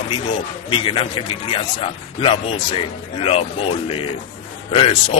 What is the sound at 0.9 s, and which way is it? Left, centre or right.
Speech, centre.